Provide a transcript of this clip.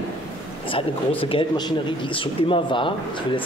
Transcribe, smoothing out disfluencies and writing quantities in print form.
Das ist halt eine große Geldmaschinerie, die es schon immer war. Ich will jetzt